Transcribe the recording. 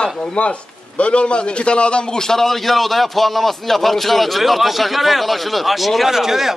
Olmaz. Böyle olmaz. İki tane adam bu kuşları alır girer odaya puanlamasını yapar, çıkar açıklar, tokalaşılır. Aşikara.